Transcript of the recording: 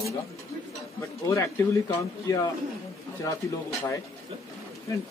होगा, बट और एक्टिवली काम किया, शरारती लोग उठाए।